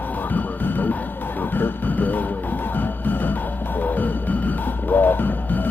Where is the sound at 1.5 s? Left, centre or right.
Left.